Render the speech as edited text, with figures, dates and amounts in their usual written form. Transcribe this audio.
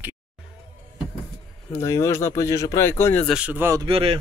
No i można powiedzieć, że prawie koniec, jeszcze dwa odbiory.